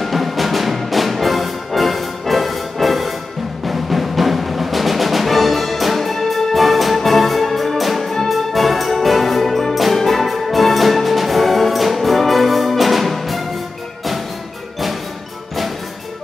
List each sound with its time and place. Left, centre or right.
0.0 s music: centre